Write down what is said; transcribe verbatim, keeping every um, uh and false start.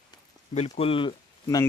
बिल्कुल नंगे।